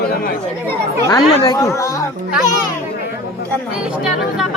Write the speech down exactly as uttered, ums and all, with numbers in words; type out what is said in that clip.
রান্না দেখি। তিরিশটা রোজা।